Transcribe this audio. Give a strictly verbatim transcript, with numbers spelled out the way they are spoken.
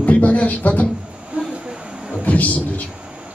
Plie bagage, va-t'en. La puissance de Dieu.